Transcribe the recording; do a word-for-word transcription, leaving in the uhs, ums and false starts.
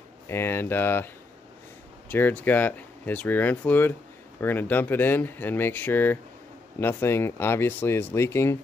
And uh, Jared's got his rear end fluid. We're gonna dump it in and make sure nothing obviously is leaking.